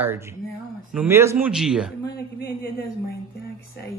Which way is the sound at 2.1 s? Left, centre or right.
Left.